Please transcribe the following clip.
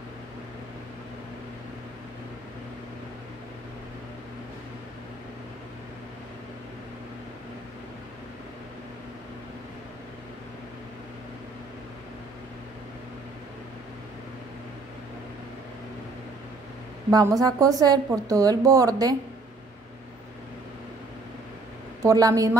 Vamos a coser por todo el borde, por la misma